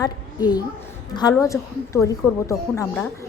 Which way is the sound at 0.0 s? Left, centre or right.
Centre.